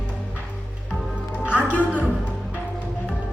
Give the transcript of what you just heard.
악연으로.